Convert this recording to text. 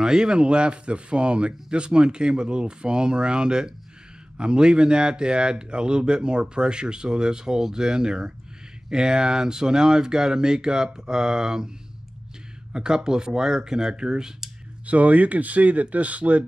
I even left the foam. This one came with a little foam around it. I'm leaving that to add a little bit more pressure so this holds in there. And so now I've got to make up a couple of wire connectors. So you can see that this slid